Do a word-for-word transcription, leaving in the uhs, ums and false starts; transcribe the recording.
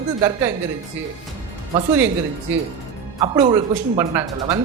தர்கா எங்க இருந்துச்சு, மசூதி எங்க இருந்துச்சு, அப்படி ஒரு கொஸ்டின் பண்றாங்கல்ல. வந்து.